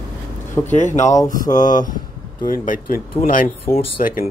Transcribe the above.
Okay, now doing by 294 second.